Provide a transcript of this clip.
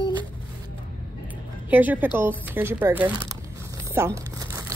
Here's your pickles. Here's your burger. So.